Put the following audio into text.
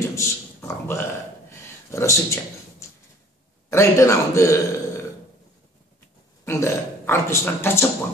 நான் ரொம்ப ரசித்தேன். ரைட்டு, நான் வந்து இந்த ஆர்டிஸ்ட்லாம் டச்சப் பண்ண.